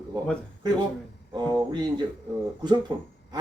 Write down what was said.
거고. 맞아요. 그리고 우리 이제 구성품.